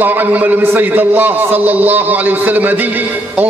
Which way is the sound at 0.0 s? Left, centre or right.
Right.